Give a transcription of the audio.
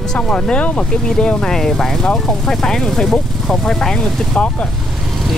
Xong rồi nếu mà cái video này bạn đó không phát tán lên Facebook, không phát tán lên TikTok á, thì